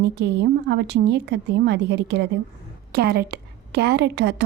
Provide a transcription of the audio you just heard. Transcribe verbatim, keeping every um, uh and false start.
எண்ணிக்கையையும் அவற்றின் இயக்கத்தையும் அதிகரிக்கிறது. கேரட். கேரட்.